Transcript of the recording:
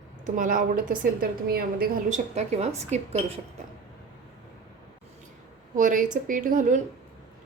तुम्हाला आवडत असेल तर तुम्ही यामध्ये घालू शकता किंवा स्किप करू शकता. वरईचं पीठ घालून.